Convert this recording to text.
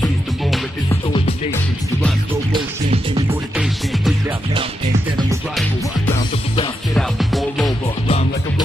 Seize the moment, this is ordination. You rhyme slow motion, give me motivation. Freak out now and then I'm a rival. Round up around, sit out, all over. Rhyme like a